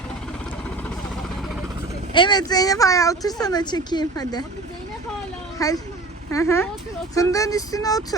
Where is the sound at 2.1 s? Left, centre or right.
Centre.